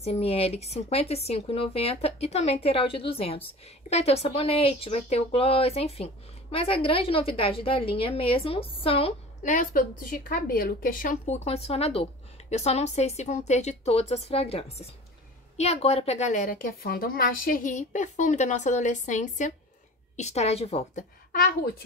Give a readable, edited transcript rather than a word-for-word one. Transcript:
Ml, R$ 55,90, e também terá o de 200. E vai ter o sabonete, vai ter o gloss, enfim. Mas a grande novidade da linha mesmo são, né, os produtos de cabelo, que é shampoo e condicionador. Eu só não sei se vão ter de todas as fragrâncias. E agora, pra galera que é fã do Ma Chérie, perfume da nossa adolescência, estará de volta. Ah, Ruth,